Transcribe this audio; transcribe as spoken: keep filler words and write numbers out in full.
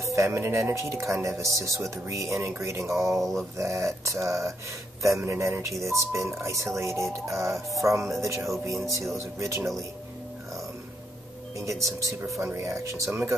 Feminine energy to kind of assist with reintegrating all of that uh, feminine energy that's been isolated uh, from the Jehovian seals originally. Um, been getting some super fun reactions. So I'm gonna go